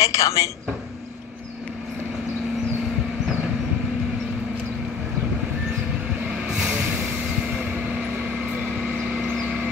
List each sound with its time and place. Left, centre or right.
0.0 s a woman's voice: left
6.2 s vehicle: centre